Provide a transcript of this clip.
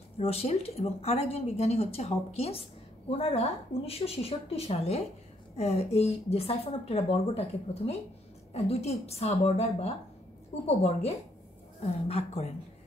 রোশিল্ড এবং আরেকজন বিজ্ঞানী হচ্ছে হপকিন্স। ওনারা 1966 সালে এই যে সাইফোনোপটেরা বর্গটাকে প্রথমেই দুইটি সাব অর্ডার বা উপবর্গে ভাগ করেন।